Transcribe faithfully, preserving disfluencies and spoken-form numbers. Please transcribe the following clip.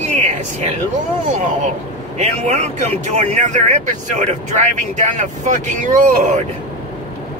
Yes, hello, and welcome to another episode of Driving Down the Fucking Road.